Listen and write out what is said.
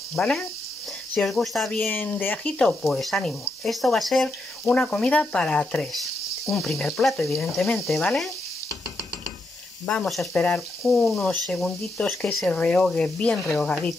¿vale? Si os gusta bien de ajito, pues ánimo. Esto va a ser una comida para tres. Un primer plato, evidentemente, ¿vale? Vamos a esperar unos segunditos que se rehogue bien rehogadito.